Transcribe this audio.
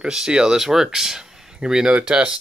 Gonna see how this works. Gonna be another test.